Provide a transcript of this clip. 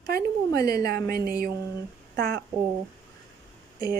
Paano mo malalaman na yung tao